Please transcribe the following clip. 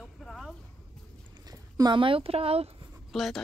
Mama je u pravu. Gledaj.